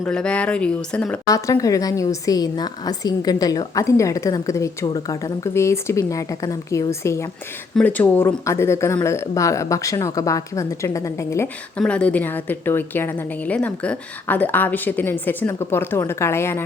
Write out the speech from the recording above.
കൊണ്ടുള്ള വേറൊരു യൂസ്, നമ്മൾ പാത്രം കഴുകാൻ യൂസ് ചെയ്യുന്ന ആ സിങ്ക് ഉണ്ടല്ലോ, അതിന്റെ അടുത്ത് നമുക്കിത് വെച്ച് കൊടുക്കാം കേട്ടോ. നമുക്ക് വേസ്റ്റ് ബിന്നായിട്ടൊക്കെ നമുക്ക് യൂസ് ചെയ്യാം. നമ്മൾ ചോറും അത് ഇതൊക്കെ നമ്മൾ ഭക്ഷണമൊക്കെ ബാക്കി വന്നിട്ടുണ്ടെന്നുണ്ടെങ്കിൽ നമ്മളത് ഇതിനകത്ത് ഇട്ട് വയ്ക്കുകയാണെന്നുണ്ടെങ്കിൽ നമുക്ക് അത് ആവശ്യത്തിനനുസരിച്ച് നമുക്ക് പുറത്ത് കൊണ്ട് കളയാനാണ്.